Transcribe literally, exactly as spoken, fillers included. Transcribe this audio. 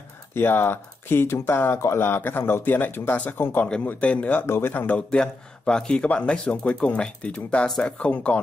Thì à, khi chúng ta gọi là cái thằng đầu tiên ấy, chúng ta sẽ không còn cái mũi tên nữa đối với thằng đầu tiên, và khi các bạn next xuống cuối cùng này thì chúng ta sẽ không còn.